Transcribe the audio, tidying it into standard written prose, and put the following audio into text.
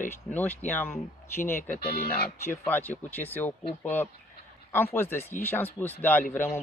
Nu știam cine e Cătălina, ce face, cu ce se ocupă. Am fost deschis și am spus, da, livrăm în